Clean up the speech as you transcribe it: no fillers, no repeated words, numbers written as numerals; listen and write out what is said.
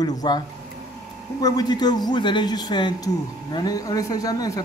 Le voir. Vous pouvez vous dire que vous allez juste faire un tour, mais on ne sait jamais, ça.